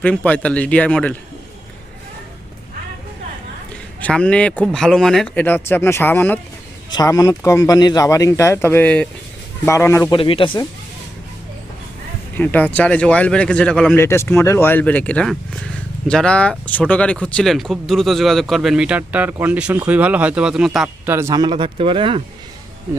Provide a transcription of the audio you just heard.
Supreme 45 DI model. সামনে খুব ভালো মানের, এটা হচ্ছে আপনার শাহ আমানত কোম্পানির রাবারিং টায়ার, তবে 12 আনার উপরে বিট আছে। এটা হচ্ছে আর এই যে অয়েল ব্রেকের যেটা করলাম, latest model oil ব্রেকের। হ্যাঁ, যারা ছোটো গাড়ি খুঁজছিলেন খুব দ্রুত যোগাযোগ করবেন। মিটারটার কন্ডিশন খুবই ভালো, হয়তো বা কোনো তারটার ঝামেলা থাকতে পারে। হ্যাঁ।